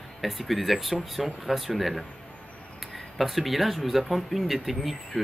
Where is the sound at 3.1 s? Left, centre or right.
Centre.